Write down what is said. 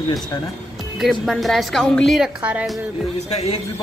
भी अच्छा है ना, ग्रिप बन रहा है इसका, उंगली रखा रहा है इसका एक भी।